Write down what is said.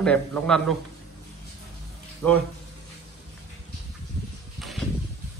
Đẹp long lanh luôn. Rồi.